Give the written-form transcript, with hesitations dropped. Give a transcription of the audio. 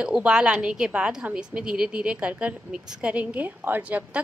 उबाल आने के बाद हम इसमें धीरे धीरे कर कर मिक्स करेंगे और जब तक